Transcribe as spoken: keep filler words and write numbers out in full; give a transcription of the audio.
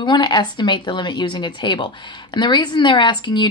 We want to estimate the limit using a table. And the reason they're asking you